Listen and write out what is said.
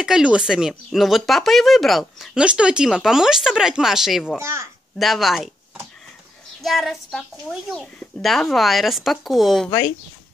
Колесами. Ну вот папа и выбрал. Ну что, Тима, поможешь собрать Маше его? Да. Давай. Я распакую. Давай, распаковывай.